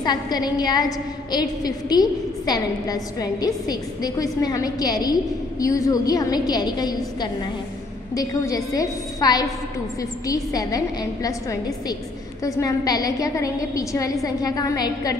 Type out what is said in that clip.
साथ करेंगे आज 857 प्लस 26। देखो इसमें हमें कैरी यूज़ होगी, हमें कैरी का यूज़ करना है। देखो जैसे 5 2 57 एंड प्लस 26, तो इसमें हम पहले क्या करेंगे, पीछे वाली संख्या का हम ऐड कर।